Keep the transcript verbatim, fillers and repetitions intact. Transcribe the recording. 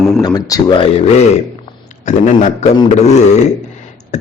நமச்சிவாயவே. அது என்ன நக்கம்ன்றது?